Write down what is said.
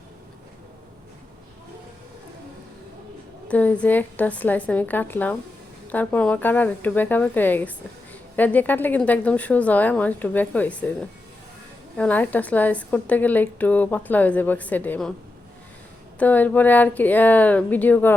তো এই যে একটা স্লাইস আমি কাটলাম, তারপর আমার কাটার একটু বেঁকা বেঁকা হয়ে গেছে। এটা দিয়ে কাটলে কিন্তু একদম সোজা হয়, আমার একটু বেঁকা হয়েছে। এখন আরেকটা স্লাইস করতে গেলে একটু পাতলা হয়ে যাবে এক সাইডে এমন। তো এরপরে আর কি ভিডিও করা।